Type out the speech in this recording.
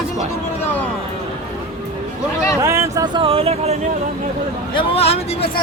চাচা হইলে খালি নিয়ে যান। এ বাবা, আমি দিবে।